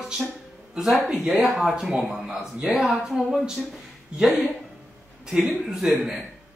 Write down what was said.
İçin özellikle yaya hakim olman lazım. Yaya hakim olman için yayı telin üzerine